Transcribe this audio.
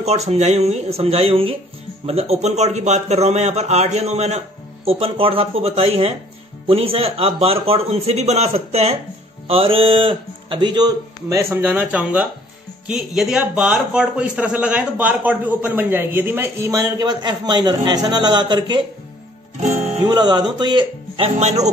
Cord समझाई होंगी, मतलब ओपन कॉर्ड की बात कर रहा हूं मैं। यहाँ पर 8 या 9 मैंने ओपन कॉर्ड आपको बताई हैं, उन्हीं से आप बार कॉर्ड उनसे भी बना सकते हैं। और अभी जो मैं समझाना चाहूंगा कि यदि आप बार कॉर्ड को इस तरह से लगाएं तो बार कॉर्ड भी ओपन बन जाएगी। यदि मैं ई माइनर के बाद एफ माइनर ऐसा ना लगा करके यूं लगा दूं तो ये एफ माइनर।